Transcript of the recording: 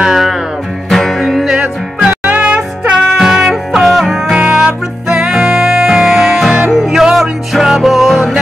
And there's a first time for everything. You're in trouble.